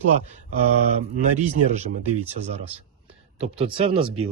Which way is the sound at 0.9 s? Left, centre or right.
Right.